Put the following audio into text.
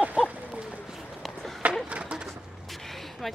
My